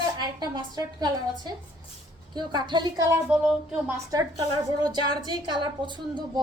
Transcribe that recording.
আরেকটা mustard colour আছে, কেউ কাঠালি কালার বলো, কেউ মাস্টার্ড কালার বলো, যার যেই কালার পছন্দ।